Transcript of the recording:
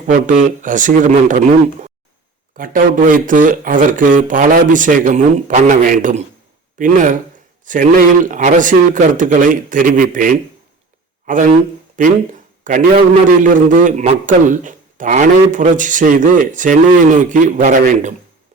போட்டு ரசிகர் மன்றமும் cut out வைத்து அதற்கு பாலாபிஷேகமும் பண்ண வேண்டும். பின்னர் சென்னையில் அரசியல் கருத்துக்களை தெரிவிப்பேன். அதன் பின் கன்னியாகுமரியிலிருந்து மக்கள் தானே புரட்சி செய்து சென்னையை நோக்கி வர வேண்டும்.